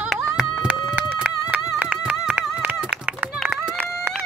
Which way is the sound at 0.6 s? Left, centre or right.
Right.